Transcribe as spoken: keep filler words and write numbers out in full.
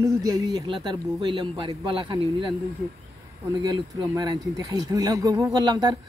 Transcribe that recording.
যদি আমি একলা তার বউ পাইলাম বাড়িত বালা খানি উনি রান্ধছে, অনেক গেল তোর আমার রাঁধছি খাইলাম, গল্প করলাম তার।